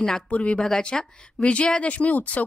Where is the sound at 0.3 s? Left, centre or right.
Left.